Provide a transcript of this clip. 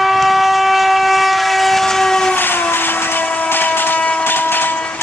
(no speech)